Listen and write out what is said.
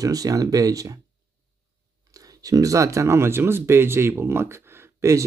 Yani BC. Şimdi zaten amacımız BC'yi bulmak. BC.